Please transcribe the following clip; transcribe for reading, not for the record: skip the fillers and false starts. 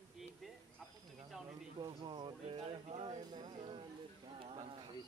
এই যে আপু তুমি চাও।